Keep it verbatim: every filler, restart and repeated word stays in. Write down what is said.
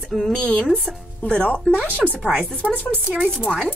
Memes Little Mash'em Surprise. This one is from series one.